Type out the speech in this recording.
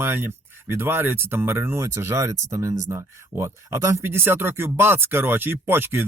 Відварюються, там маринуються, жаряться, там, я не знаю. От. А там в 50 років бац, коротше, і почки.